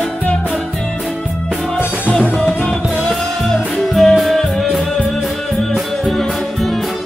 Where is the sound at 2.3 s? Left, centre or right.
Centre.